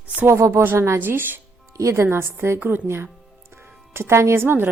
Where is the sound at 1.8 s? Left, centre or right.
Right.